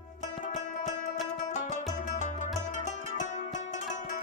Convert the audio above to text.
(no speech)